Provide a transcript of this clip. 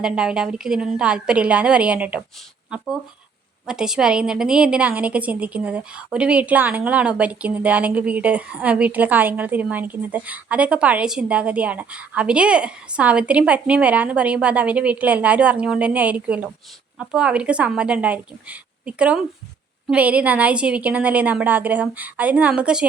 ഉണ്ടാവില്ല, അവർക്ക് ഇതിനൊന്നും താല്പര്യമില്ല എന്ന് പറയാണ് കേട്ടോ. അപ്പോൾ മുത്തശ്ശി പറയുന്നുണ്ട്, നീ എന്തിനാ അങ്ങനെയൊക്കെ ചിന്തിക്കുന്നത്? ഒരു വീട്ടിലെ ആണുങ്ങളാണോ ഭരിക്കുന്നത്, അല്ലെങ്കിൽ വീട്ടിലെ കാര്യങ്ങൾ തീരുമാനിക്കുന്നത്? അതൊക്കെ പഴയ ചിന്താഗതിയാണ്. അവർ സാവിത്രിയും പത്നിയും വരാമെന്ന് പറയുമ്പോൾ അത് അവരുടെ വീട്ടിലെല്ലാവരും അറിഞ്ഞുകൊണ്ട് തന്നെ ആയിരിക്കുമല്ലോ. അപ്പോൾ അവർക്ക് സമ്മതം ഉണ്ടായിരിക്കും. വിക്രം വേദ നന്നായി ജീവിക്കണം എന്നല്ലേ നമ്മുടെ ആഗ്രഹം. അതിന് നമുക്ക്.